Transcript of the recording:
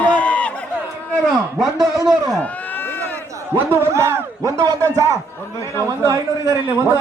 1 500, 1 1 1 1 ಸಾ. 1 500 ಇದಾರೆ ಇಲ್ಲಿ. ಒಂದು.